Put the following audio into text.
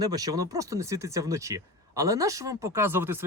Неба, що воно просто не світиться вночі. Але нащо вам показувати свої